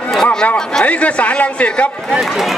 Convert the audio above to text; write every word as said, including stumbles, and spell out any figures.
มอบแล้วอันนี้คือสารรังสิตครับ